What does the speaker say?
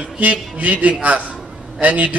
Keep leading us and.